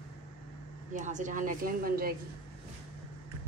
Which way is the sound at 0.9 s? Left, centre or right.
Right.